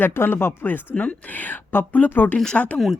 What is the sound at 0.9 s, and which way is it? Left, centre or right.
Speech, left.